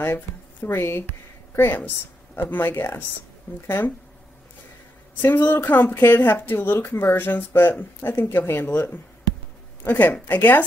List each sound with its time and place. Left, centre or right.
0.0 s speech: left
5.5 s speech: left